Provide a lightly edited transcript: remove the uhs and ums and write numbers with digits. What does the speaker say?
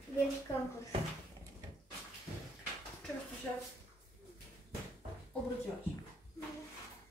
Wielki konkurs. Czymś tu się ubrudziłaś.